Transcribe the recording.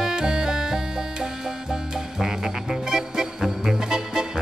(no speech)